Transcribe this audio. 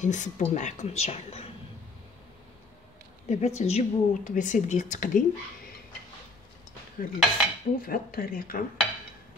نصبو معكم ان شاء الله. دابا تنجيبو الطبيصيل ديال التقديم، غادي نصبو بهاد الطريقة.